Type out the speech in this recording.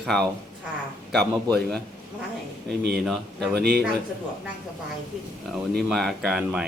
ข่า ค่ะ กลับมาปวดอีกไหม ไม่ ไม่มีเนาะแต่วันนี้ นั่งสะดวกนั่งสบายขึ้น วันนี้มาอาการใหม่